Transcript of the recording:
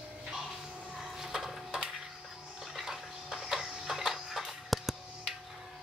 (no speech)